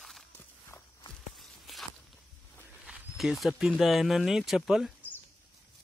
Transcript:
कैसा पिंदा है ना नहीं चप्पल।